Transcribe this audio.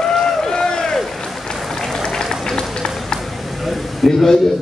Nikolaj.